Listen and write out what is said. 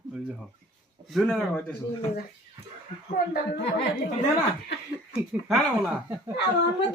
দুই না হইতেছে। না হ্যাঁ না। আমার।